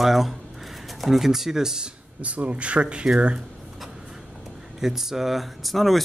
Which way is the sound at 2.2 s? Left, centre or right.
Right.